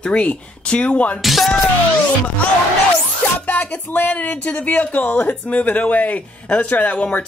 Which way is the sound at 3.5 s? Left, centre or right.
Left.